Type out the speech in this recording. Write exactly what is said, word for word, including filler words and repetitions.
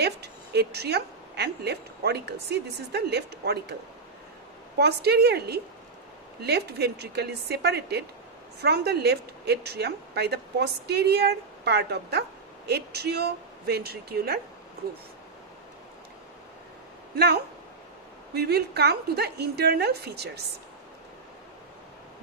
Left atrium and left auricle. See, this is the left auricle. Posteriorly, left ventricle is separated from the left atrium by the posterior part of the atrioventricular groove. Now, we will come to the internal features.